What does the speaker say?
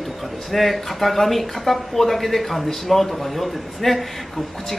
とかですね、片噛み、片っぽだけで噛んでしまうとかによってですね、口